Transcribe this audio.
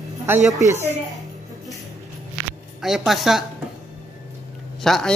Ayo Pis. Ayo Pasa. Sa ayo.